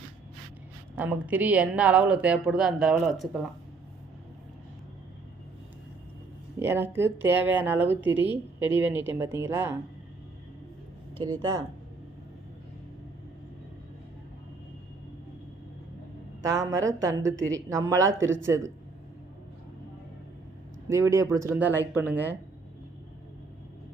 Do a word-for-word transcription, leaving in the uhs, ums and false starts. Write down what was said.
நமக்கு திரி என்ன அளவில் தேவைப்படுதோ அந்த அளவில் வச்சுக்கலாம். எனக்கு தேவையான அளவு திரி ரெடி பண்ணிட்டேன் பார்த்தீங்களா? தெரியுதா? தாமரை தண்டு திரி நம்மளாக திரிச்சது. இந்த வீடியோ பிடிச்சிருந்தா லைக் பண்ணுங்கள்.